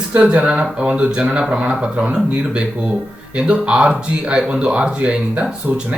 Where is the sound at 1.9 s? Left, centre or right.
Right.